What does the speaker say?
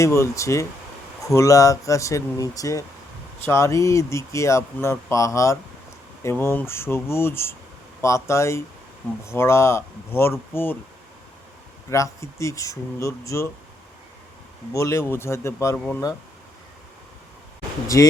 বলছি, খোলা আকাশের নিচে চারিদিকে আপনার পাহাড় এবং সবুজ পাতায় ভরা ভরপুর প্রাকৃতিক সৌন্দর্য বলে বোঝাতে পারবো না। যে।